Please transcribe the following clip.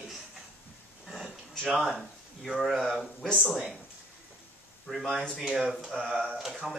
John, your whistling reminds me of a combination.